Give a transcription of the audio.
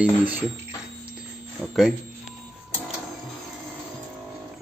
Inicio, ok.